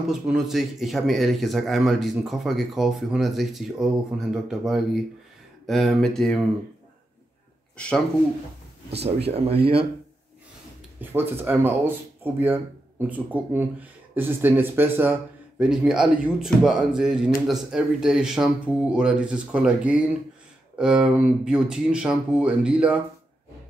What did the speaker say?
Shampoos benutze ich. Ich habe mir ehrlich gesagt einmal diesen Koffer gekauft für 160 Euro von Herrn Dr. Balgi mit dem Shampoo. Das habe ich einmal hier. Ich wollte es jetzt einmal ausprobieren, um zu gucken, ist es denn jetzt besser, wenn ich mir alle YouTuber ansehe, die nehmen das Everyday Shampoo oder dieses Kollagen Biotin Shampoo in Lila.